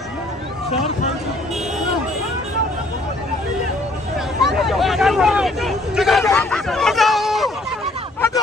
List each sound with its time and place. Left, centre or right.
4.4 s hubbub: centre